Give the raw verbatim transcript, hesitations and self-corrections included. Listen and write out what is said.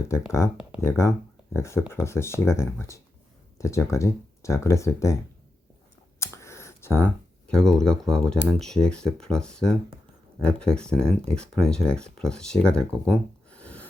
절대값 얘가 x 플러스 c가 되는 거지. 됐지, 여기까지? 자, 그랬을 때 자, 결국 우리가 구하고자 하는 gx 플러스 에프엑스는 exponential x 플러스 c가 될 거고.